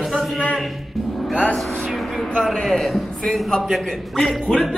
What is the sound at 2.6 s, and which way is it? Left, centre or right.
Speech, centre.